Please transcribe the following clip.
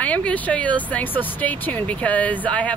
I am going to show you those things, so stay tuned because I have